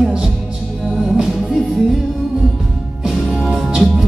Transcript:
A gente não viveu de.